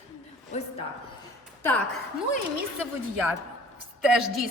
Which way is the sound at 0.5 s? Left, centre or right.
Centre.